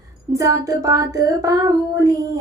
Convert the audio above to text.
जात पात पाहुनी.